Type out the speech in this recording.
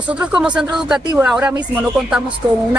Nosotros como centro educativo ahora mismo no contamos con una